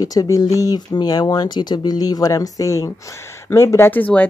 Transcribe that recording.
You to believe me. I want you to believe what I'm saying. Maybe that is why.